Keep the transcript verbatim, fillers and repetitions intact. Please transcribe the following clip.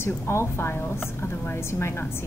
To all files, otherwise you might not see.